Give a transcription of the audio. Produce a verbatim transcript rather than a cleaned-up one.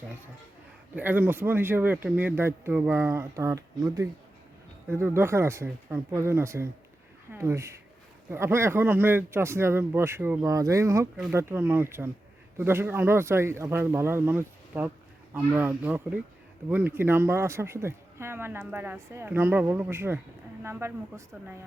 আচ্ছা, তো as a মুসলমান হিসেবে একটা মেয়ের দায়িত্ব বা তার নৈতিক এটা তো দরকার আছে, কারণ প্রয়োজন আছে। হ্যাঁ। তো তো আপনার এখন আপনি চাচ্ছেন যে একজন বয়স্ক বা যাই হোক একটা দায়িত্ববান মানুষ চান। তো দর্শক, আমরাও চাই আপনার ভালো মানুষ পাক, আমরা দোয়া করি। তো বোন, কি নাম্বার আছে আপনার সাথে? হ্যাঁ, আমার নাম্বার আছে। নাম্বার বলবো কোথায়? নাম্বার মুখস্থ নাই।